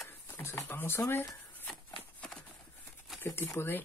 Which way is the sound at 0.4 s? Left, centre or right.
Left.